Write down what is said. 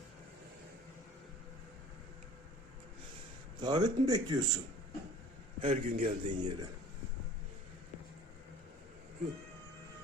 Davet mi bekliyorsun? Her gün geldiğin yere. Hı.